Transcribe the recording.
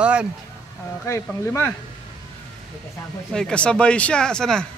Okay, panglima. May kasabay siya. Asa na?